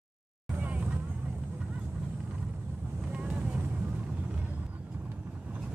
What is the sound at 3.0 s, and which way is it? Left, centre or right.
Vehicle, centre.